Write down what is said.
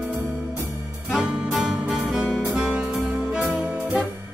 (no speech)